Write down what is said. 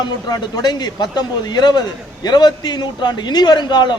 நூற்றாண்டு தொடங்கி 19, 20, 20 நூற்றாண்டு இனி வருங்காலம்.